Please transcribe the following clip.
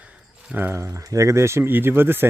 ഏകദേശം 20.